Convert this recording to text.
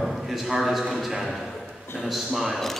His heart is content, and a smile.